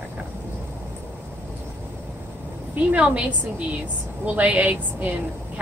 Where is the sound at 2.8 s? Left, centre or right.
Right.